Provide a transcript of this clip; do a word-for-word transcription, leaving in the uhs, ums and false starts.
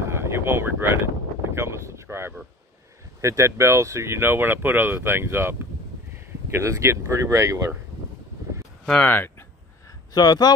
Uh, you won't regret it. Become a subscriber. Hit that bell so you know when I put other things up, because it's getting pretty regular. All right. So I thought